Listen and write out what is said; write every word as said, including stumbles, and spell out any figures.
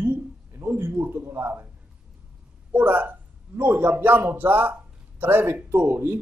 U e non di U ortogonale. Ora, noi abbiamo già tre vettori.